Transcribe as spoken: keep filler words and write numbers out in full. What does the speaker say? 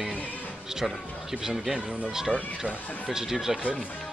Just try to keep us in the game. You know, another start. Try to pitch as deep as I could and.